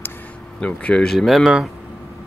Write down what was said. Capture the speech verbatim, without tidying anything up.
Donc euh, j'ai même.